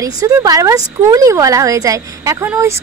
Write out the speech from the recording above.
শুধু বারবার স্কুলই বলা হয়ে যায়। এখন ওই।